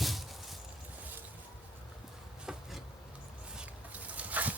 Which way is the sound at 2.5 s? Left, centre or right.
Centre.